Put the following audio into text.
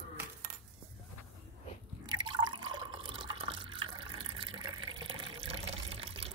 (no speech)